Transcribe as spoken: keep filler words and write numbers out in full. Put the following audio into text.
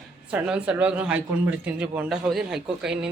ಸಣ್ಣೊಂದು ಸಲುವಾಗಿ ಹಾಯ್ಕೊಂಡು ಬಿಡ್ತೀನಿ ರೀ ಬೋಂಡ, ಹೌದಿಲ್ಲ? ಹಾಯ್ಕೋ ಕೈ.